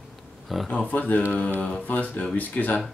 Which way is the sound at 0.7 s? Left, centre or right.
Left.